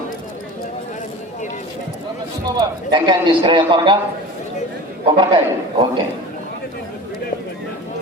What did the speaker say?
టెంకాయలు తీసుకురా త్వరగా. కొబ్బరికాయ ఓకే.